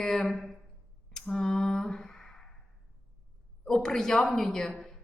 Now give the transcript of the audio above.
Оприявнює.